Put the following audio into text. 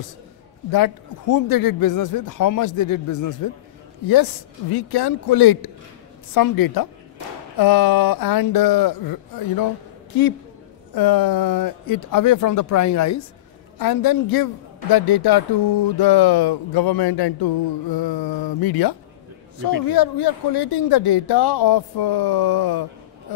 That whom they did business with, how much they did business with. Yes, we can collate some data and keep it away from the prying eyes, and then give that data to the government and to media. So we are collating the data of.